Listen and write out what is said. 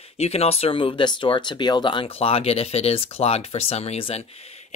You can also remove this door to be able to unclog it if it is clogged for some reason.